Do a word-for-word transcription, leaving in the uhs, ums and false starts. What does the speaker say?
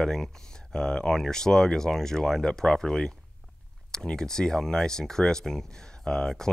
Cutting uh, on your slug as long as you're lined up properly. And you can see how nice and crisp and uh, clean.